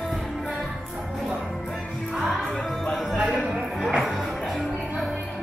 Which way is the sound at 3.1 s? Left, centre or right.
Centre.